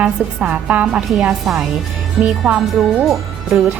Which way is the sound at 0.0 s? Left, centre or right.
Right.